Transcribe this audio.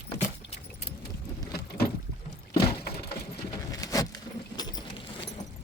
(no speech)